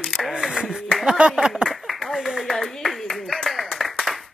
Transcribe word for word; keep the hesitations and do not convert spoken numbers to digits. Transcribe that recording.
Ay, ay, ay, ay.